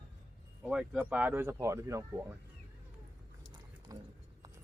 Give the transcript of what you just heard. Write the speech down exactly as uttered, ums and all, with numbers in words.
เอาไว้เกลือปลาโดยเฉพาะด้วยพี่น้องปวกนะ อืม